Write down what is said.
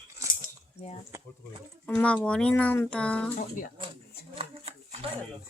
미안. 엄마 머리 나온다. 어, 미안.